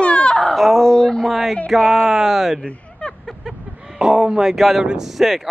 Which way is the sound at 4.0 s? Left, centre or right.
Centre.